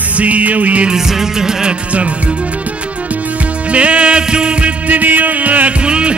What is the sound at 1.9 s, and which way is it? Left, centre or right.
Music, right.